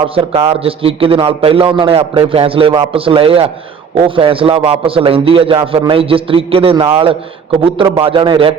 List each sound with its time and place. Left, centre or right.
0.3 s a man's voice: right